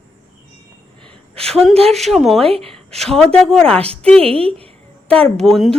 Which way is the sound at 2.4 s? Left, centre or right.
Right.